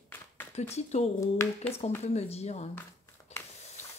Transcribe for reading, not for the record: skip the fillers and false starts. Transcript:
Petit taureau, qu'est-ce qu'on peut me dire?